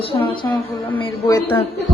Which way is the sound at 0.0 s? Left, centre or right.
Left.